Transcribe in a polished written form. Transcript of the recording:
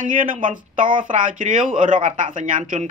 ងារនឹងបន្តស្រាវជ្រាវរកអត្តសញ្ញាណជន។